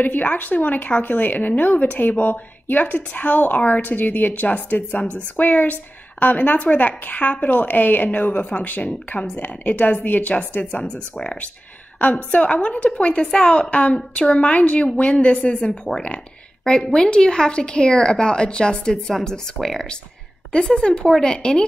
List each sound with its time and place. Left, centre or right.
0.0 s a woman's voice: left
10.8 s a woman's voice: centre
12.0 s a woman's voice: left